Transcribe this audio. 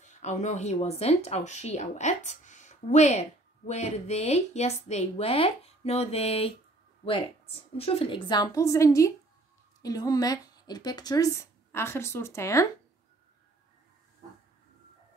أو no he wasn't، أو she أو it. Were، were they؟ Yes they were، no they weren't. نشوف ال examples عندي اللي هم ال pictures، آخر صورتين.